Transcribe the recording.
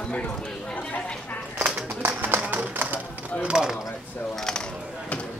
All right, so.